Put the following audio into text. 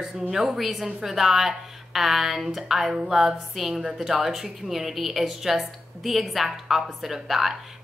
There's no reason for that, and I love seeing that the Dollar Tree community is just the exact opposite of that.